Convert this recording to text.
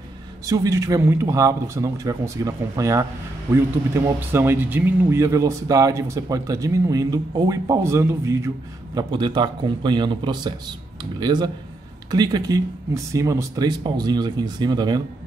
Se o vídeo estiver muito rápido, você não estiver conseguindo acompanhar, o YouTube tem uma opção aí de diminuir a velocidade, você pode estar diminuindo ou ir pausando o vídeo para poder estar acompanhando o processo, beleza? Clica aqui em cima, nos três pauzinhos aqui em cima, tá vendo?